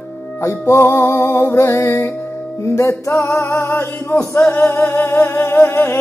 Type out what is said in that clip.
Ay, pobre de esta inocente.